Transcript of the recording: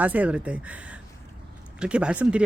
마세요 그랬더니 그렇게 말씀드려.